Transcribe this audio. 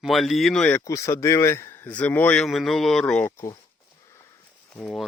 Маліну, яку садили зимою минулого року. От.